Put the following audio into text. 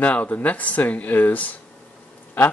Now the next thing is,